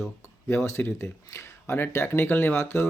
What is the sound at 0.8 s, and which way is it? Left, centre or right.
Speech, left.